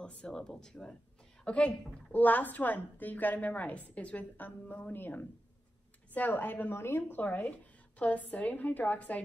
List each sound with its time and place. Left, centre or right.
0.0 s a woman's voice: centre